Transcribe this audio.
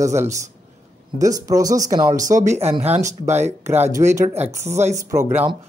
Vessels. This process can also be enhanced by graduated exercise program.